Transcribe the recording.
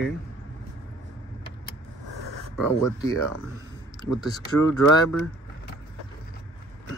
With the screwdriver.